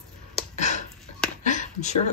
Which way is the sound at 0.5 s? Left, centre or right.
Centre.